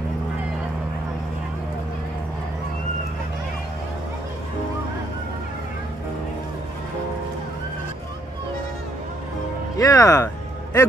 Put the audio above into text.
Yeah.